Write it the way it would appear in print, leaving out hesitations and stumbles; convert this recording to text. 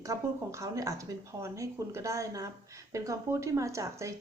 คำพูดของเขาเนี่ยอาจจะเป็นพรให้คุณก็ได้นะ เป็นคำพูดที่มาจากใจ